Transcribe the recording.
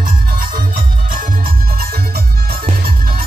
(no speech)